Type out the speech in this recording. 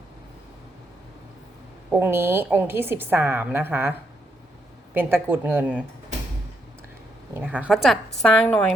องค์นี้องค์ที่13นะคะ เป็นตะกรุดเงิน นี่นะคะเขาจัดสร้างน้อย